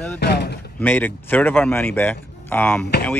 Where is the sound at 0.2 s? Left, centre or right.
Left.